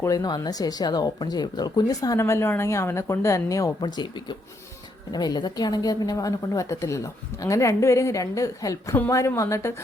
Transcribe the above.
സ്കൂളിൽ നിന്ന് വന്ന ശേഷം അത് ഓപ്പൺ ചെയ്യിക്കത്തുള്ളൂ. കുഞ്ഞു സാധനം വല്ലതും ആണെങ്കിൽ അവനെ കൊണ്ട് തന്നെ ഓപ്പൺ ചെയ്യിപ്പിക്കും. പിന്നെ വലുതൊക്കെ ആണെങ്കിൽ പിന്നെ അവനെ കൊണ്ട് പറ്റത്തില്ലല്ലോ. അങ്ങനെ രണ്ടുപേരും രണ്ട് ഹെൽപ്പർമാരും വന്നിട്ട്.